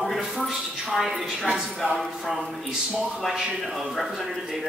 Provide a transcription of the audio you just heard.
We're going to first try and extract some value from a small collection of representative data.